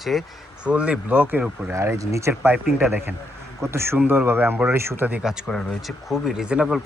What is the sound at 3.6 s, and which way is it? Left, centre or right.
Speech, right.